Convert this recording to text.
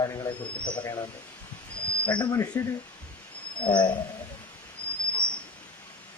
ഗാനങ്ങളെ കുറിച്ചിട്ട് പറയണത്. രണ്ട് മനുഷ്യർ.